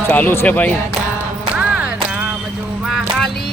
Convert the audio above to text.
ચાલુ છે ભાઈ. રામ જોવા હાલી.